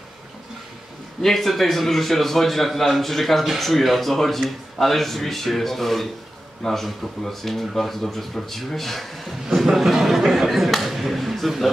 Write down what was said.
Nie chcę tutaj za dużo się rozwodzić na tym, ale myślę, że każdy czuje, o co chodzi, ale rzeczywiście jest to narząd kopulacyjny, bardzo dobrze sprawdziłeś. Super.